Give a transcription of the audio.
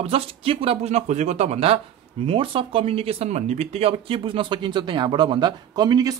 अब जस्ट के कुरा बुझ्न खोजेको त भन्दा modes of communication भन्ने बित्तिकै अब के बुझ्न सकिन्छ त यहाँबाट भन्दा कम्युनिकेसन।